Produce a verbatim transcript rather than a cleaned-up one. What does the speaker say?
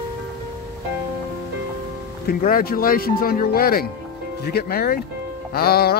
Congratulations on your wedding. Did you get married? All